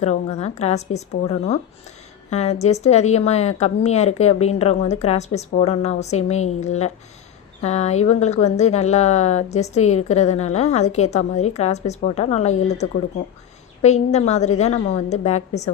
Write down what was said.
இருக்கிறவங்க தான் cross piece போடணும். ஜஸ்ட்டு அதிகமாக கம்மியாக இருக்குது அப்படின்றவங்க வந்து கிராஸ் பீஸ் போடணும்னு அவசியமே இல்லை. இவங்களுக்கு வந்து நல்லா ஜஸ்ட்டு இருக்கிறதுனால அதுக்கேற்ற மாதிரி கிராஸ் பீஸ் போட்டால் நல்லா இழுத்து கொடுக்கும். இப்போ இந்த மாதிரி தான் நம்ம வந்து பேக் பீஸை.